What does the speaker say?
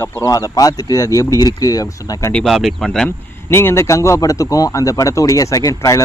அப்புறம் அதை பார்த்துட்டு அது எப்படி இருக்குது அப்படின்னு சொல்லி நான் கண்டிப்பாக அப்டேட் பண்ணுறேன். நீங்கள் இந்த கங்குவா படத்துக்கும் அந்த படத்துடைய செகண்ட் ட்ரைலர்.